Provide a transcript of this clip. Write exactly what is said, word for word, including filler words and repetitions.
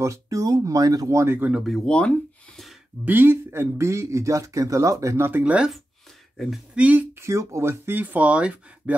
Because two minus one is going to be one. B and B is just cancel out, there's nothing left. And C cube over C five, they